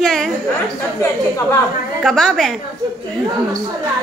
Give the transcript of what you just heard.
है? कबाब है।